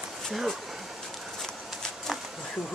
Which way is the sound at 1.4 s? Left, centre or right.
Centre.